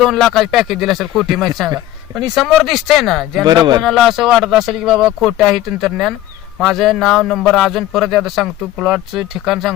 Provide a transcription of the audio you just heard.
2 लाखाचे पॅकेज दिलं असेल, खोटी माहिती सांगा. पण ही समोर दिसतंय ना, ज्यांना कोणाला असं वाटत असेल की बाबा खोटं आहे तंत्रज्ञान, माझं नाव, नंबर अजून परत एकदा सांगतो, प्लॉटचं ठिकाण सांगतो.